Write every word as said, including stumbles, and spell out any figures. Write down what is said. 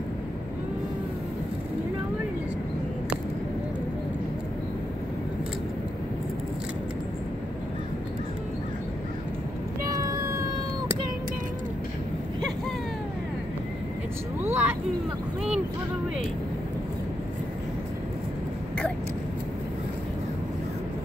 Mm, you know what it is? No! Ding ding! It's Lightning McQueen for the win. Good.